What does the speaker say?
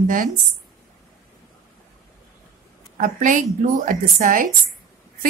Kundans. Apply glue at the sides.